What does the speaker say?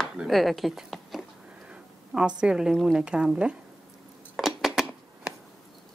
ليمون. إيه أكيد، عصير ليمونة كاملة.